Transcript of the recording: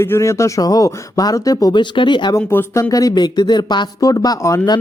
প্রয়োজনীয়তা সহ ভারতে প্রবেশকারী এবং প্রস্থানকারী ব্যক্তিদের পাসপোর্ট বা অন্যান্য।